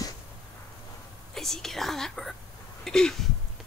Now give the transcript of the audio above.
Is he get out of that room?